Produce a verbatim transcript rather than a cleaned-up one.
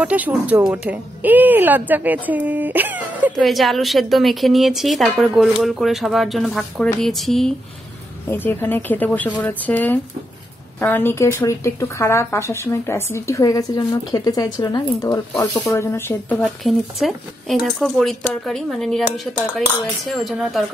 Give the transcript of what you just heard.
ওঠে, সূর্য ওঠে। এই লজ্জা পেয়েছে। তো এই যে আলু সেদ্ধ মেখে নিয়েছি, তারপরে গোল গোল করে সবার জন্য ভাগ করে দিয়েছি। এই যে এখানে খেতে বসে পড়েছে। নিকের শরীরটা একটু খারাপ, আসার সময় একটু অ্যাসিডিটি হয়ে গেছে জন্য খেতে চাইছিল না, কিন্তু অল্প করে ওই জন্য সেদ্ধ ভাত খেয়ে নিচ্ছে। এই দেখো বড়ির তরকারি, মানে নিরামিষের তরকারি রয়েছে, ওই জন্য তরকারি।